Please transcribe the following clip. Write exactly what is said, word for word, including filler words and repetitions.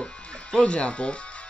For example,